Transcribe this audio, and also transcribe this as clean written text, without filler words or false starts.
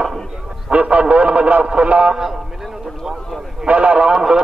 جس کا ڈور نمبر جناب 16، پہلا راؤنڈ۔